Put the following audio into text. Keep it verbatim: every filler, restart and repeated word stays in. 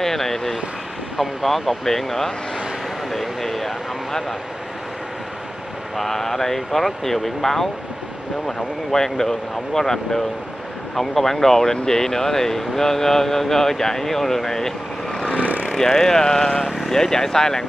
Cái này thì không có cột điện nữa, điện thì âm hết rồi. Và ở đây có rất nhiều biển báo, nếu mình không quen đường, không có rành đường, không có bản đồ định vị nữa thì ngơ ngơ ngơ ngơ chạy cái con đường này dễ dễ chạy sai làn.